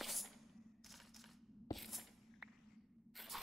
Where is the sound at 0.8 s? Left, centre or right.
Centre.